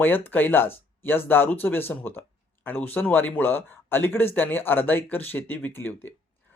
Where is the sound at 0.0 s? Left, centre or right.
Left.